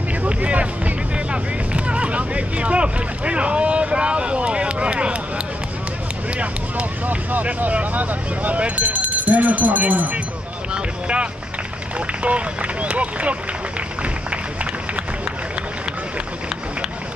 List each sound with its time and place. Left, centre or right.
0.2 s music: right
6.3 s vehicle: right
8.5 s speech: right
10.7 s run: right
12.2 s speech: right
14.0 s music: right